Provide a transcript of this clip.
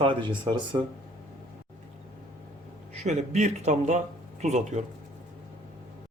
Sadece sarısı. Şöyle bir tutam da tuz atıyorum.